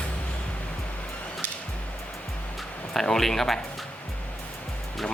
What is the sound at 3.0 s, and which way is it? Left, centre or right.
Speech, centre.